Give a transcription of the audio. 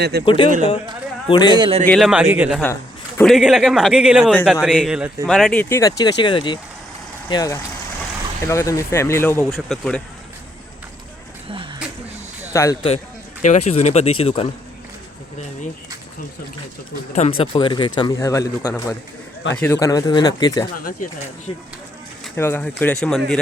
कुठे होतं? पुढे गेलं, मागे गेलं. हा, पुढे गेलं काय मागे गेलं बोलतात रे. मराठी इतकी कच्ची कशी काय तुझी? हे बघा, हे बघा, तुम्ही फॅमिली लोक बघू शकतात. पुढे चालतोय. हे बघा, अशी जुने पद्धतीची दुकानं. इकडे आम्ही थम्सअप घ्यायचो. थम्सअप वगैरे घ्यायचो आम्ही ह्या वाल्या दुकानामध्ये. अशी दुकानामध्ये तुम्ही नक्कीच या. हे बघा, इकडे असे मंदिर.